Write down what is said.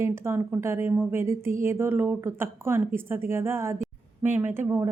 ఏంటిదో అనుకుంటారేమో, వెలితి ఏదో లోటు తక్కువ అనిపిస్తుంది కదా అది. మేమైతే.